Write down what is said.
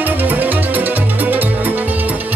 (no speech)